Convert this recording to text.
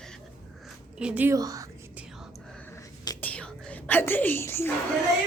Gidiyor, gidiyor, gidiyor. Ben de eğiliyorum.